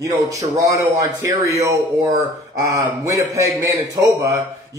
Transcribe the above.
Toronto, Ontario, or Winnipeg, Manitoba.